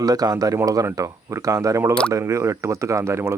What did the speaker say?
കാന്താരി മുളകാണ് കേട്ടോ. ഒരു കാന്താരി മുളക് ഉണ്ടെങ്കിൽ ഒരു 8-10 കാന്താരി മുളക്.